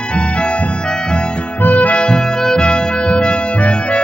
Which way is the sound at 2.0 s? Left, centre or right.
Left.